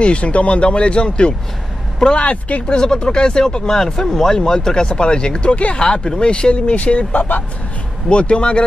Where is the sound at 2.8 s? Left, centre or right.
Centre.